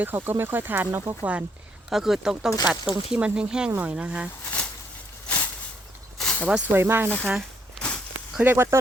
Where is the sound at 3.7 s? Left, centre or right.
Right.